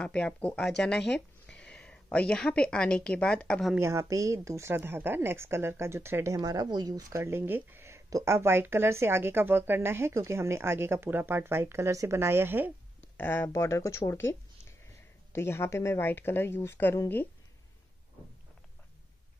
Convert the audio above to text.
पे आपको आ जाना है और यहाँ पे आने के बाद अब हम यहाँ पे दूसरा धागा नेक्स्ट कलर का जो थ्रेड है हमारा वो यूज़ कर लेंगे। तो अब वाइट कलर से आगे का वर्क करना है क्योंकि हमने आगे का पूरा part white colour से बनाया है बॉर्डर को छोड़ के। तो यहाँ पे मैं white colour use करूँगी।